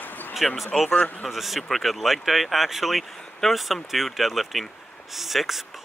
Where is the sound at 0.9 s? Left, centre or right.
Left.